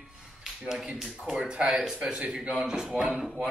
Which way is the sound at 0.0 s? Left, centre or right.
Centre.